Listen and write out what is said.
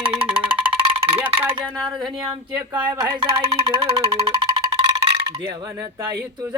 येईन. एका जनार्दनी आमचे काय भाय जाईल, देवान काही तुझा.